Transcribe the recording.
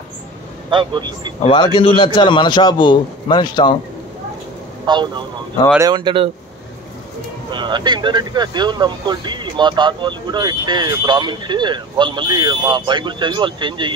గొర్రెలకి. వాళ్ళకి ఎందుకు నచ్చాలి? మన షాపు మన ఇష్టం. అవునవును. వాడేమంటాడు? అంటే ఇండైరెక్ట్ గా దేవుని నమ్ముకోండి, మా తాత వాళ్ళు కూడా ఇట్లే బ్రాహ్మిన్సే, వాళ్ళు మళ్ళీ మా బైబిల్ చదివి వాళ్ళు చేంజ్.